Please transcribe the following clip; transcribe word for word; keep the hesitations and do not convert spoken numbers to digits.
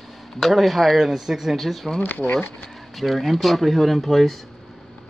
Barely higher than six inches from the floor. They're improperly held in place.